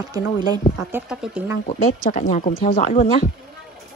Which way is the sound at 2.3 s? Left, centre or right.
Left.